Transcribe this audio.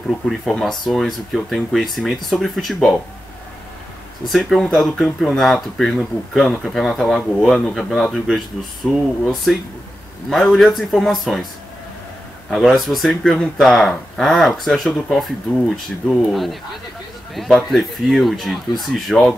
Procuro informações, o que eu tenho conhecimento sobre futebol. Se você me perguntar do campeonato pernambucano, campeonato alagoano, campeonato do Rio Grande do Sul, eu sei a maioria das informações. Agora, se você me perguntar, ah, o que você achou do Call of Duty, do Battlefield, dos jogos,